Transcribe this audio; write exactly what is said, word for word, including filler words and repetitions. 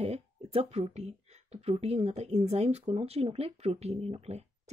है, it's a protein. तो protein ngata enzymes को नो ची नोकले प्रोटीन नोकले।